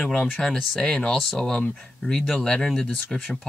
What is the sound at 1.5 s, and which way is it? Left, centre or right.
Speech, centre.